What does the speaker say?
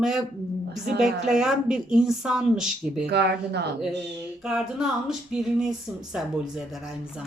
Bizi bekleyen bir insanmış gibi. Gardını almış. Gardını almış birini sembolize eder aynı zamanda.